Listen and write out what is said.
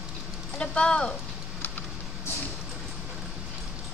And a bow.